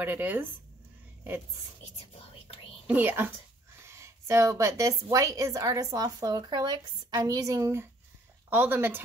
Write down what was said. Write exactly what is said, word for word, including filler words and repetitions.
What it is. It's, it's a flowy green. Yeah. So, but this white is Artist Loft Flow Acrylics. I'm using all the metallic.